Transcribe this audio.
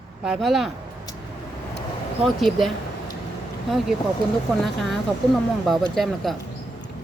ไปพะละ พ่อคลิปเด้ พ่อคลิปขอบคุณทุกคนนะคะ ขอบคุณมะม่วงเบาประแจมแล้วก็